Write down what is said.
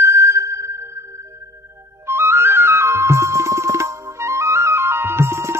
(no speech)